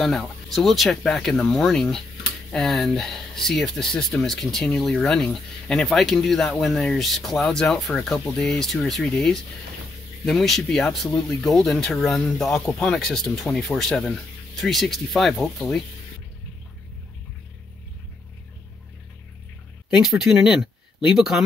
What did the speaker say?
Out. So we'll check back in the morning and see if the system is continually running. And if I can do that when there's clouds out for a couple days, 2 or 3 days, then we should be absolutely golden to run the aquaponic system 24/7, 365 hopefully. Thanks for tuning in. Leave a comment.